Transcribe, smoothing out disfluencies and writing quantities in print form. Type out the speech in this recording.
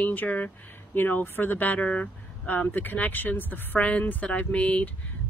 You know, for the better, the connections, the friends that I've made.